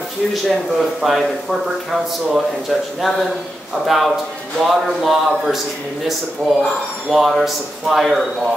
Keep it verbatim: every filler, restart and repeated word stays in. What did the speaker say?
Confusion both by the corporate counsel and Judge Nevin about water law versus municipal water supplier law.